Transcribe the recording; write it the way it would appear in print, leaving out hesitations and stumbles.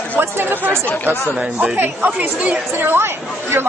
What's the name of the person? That's the name, baby. Okay, so then you're lying. You're